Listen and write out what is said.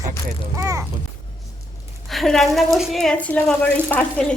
রান্না বসিয়ে গেছিলাম, আবার ওই পার্সেল।